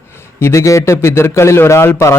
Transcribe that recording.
ഇത് കേട്ട് പിതൃക്കളിൽ ഒരാൾ പറഞ്ഞു.